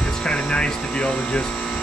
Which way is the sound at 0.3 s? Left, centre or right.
Left.